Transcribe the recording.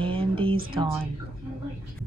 Andy's gone.